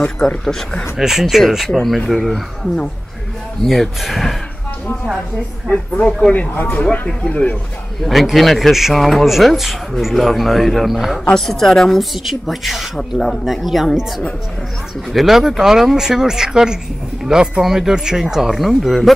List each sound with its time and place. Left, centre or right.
0.0 s speech: centre
0.5 s speech: centre
0.9 s a man's voice: centre
5.7 s speech: left
8.0 s a man's voice: centre